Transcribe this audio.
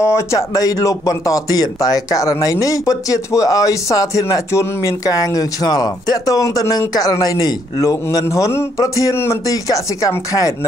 ចាក់ដីលុបបន្តទៀតតែករណីនេះពិតជាធ្វើឲ្យសាធារណជនមានការងឿងឆ្ងល់។ ទាក់ទងទៅនឹងករណីនេះ លោកងិនហ៊ុន ប្រធានមន្ទីរកសិកម្មខេត្ត។